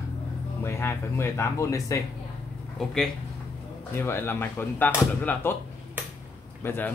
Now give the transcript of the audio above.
12,18V DC. Ok. Như vậy là mạch của chúng ta hoạt động rất là tốt. Bây giờ.